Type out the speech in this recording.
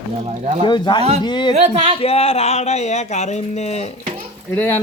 কেউ যাই দিয়ে কুত্তা রাড়া এক আর এমনি। এটা।